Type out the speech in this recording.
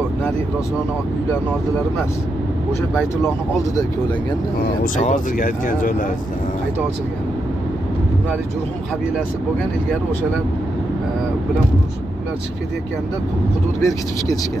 Nari Rasulullohning uylarini oldilari emas. O'sha Baytullohning oldida kovlanganda. O'sha hozirgi aytgan joylaringizda. Qayta ochilgan. Ular Jurhum qabilasi bo'lgan ilgari, o'shalar bilan urushib, ular chiqib ketayotganda hudud berkitib chiqib ketishgan.